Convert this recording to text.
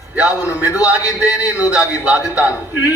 ಯಾವನು ಮೆದುವಾಗಿದ್ದೇನೆ ಎನ್ನುವುದಾಗಿ ಬಾಗುತ್ತಾನೋ.